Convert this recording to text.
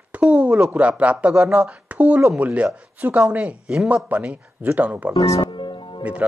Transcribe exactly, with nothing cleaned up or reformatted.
ठूलो कुरा प्राप्त गर्न ठूलो मूल्य चुकाउने हिम्मत पनि जुटाउनु पर्दछ। मित्र।